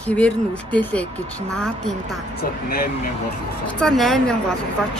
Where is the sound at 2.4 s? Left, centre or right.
Left.